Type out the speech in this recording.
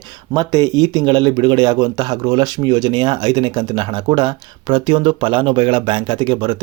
ಮತ್ತು ಈ ತಿಂಗಳಲ್ಲಿ ಬಿಡುಗಡೆಯಾಗುವಂತಹ ಗೃಹಲಕ್ಷ್ಮಿ ಯೋಜನೆಯ 5ನೇ ಕಂತಿನ ಹಣ ಕೂಡ ಪ್ರತಿಯೊಂದು ಫಲಾನುಭವಿಗಳ ಬ್ಯಾಂಕ್ ಖಾತೆಗೆ ಬರುತ್ತೆ.